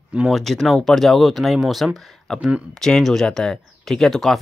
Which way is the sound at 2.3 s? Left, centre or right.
Centre.